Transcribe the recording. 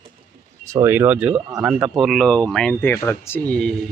So ఈరోజు అనంతపూర్లో main theatre వచ్చి.